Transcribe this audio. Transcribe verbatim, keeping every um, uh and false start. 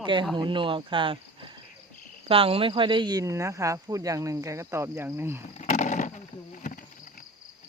แกหูหนวกค่ะ ฟังไม่ค่อยได้ยินนะคะ พูดอย่างหนึ่งแกก็ตอบอย่างหนึ่ง